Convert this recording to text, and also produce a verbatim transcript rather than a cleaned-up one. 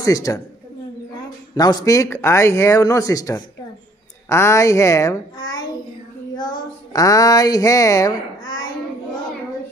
Sister. Now speak. I have no sister. I have. I I have. I.